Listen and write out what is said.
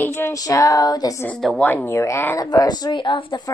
Adrian Show. This is the 1 year anniversary of the first.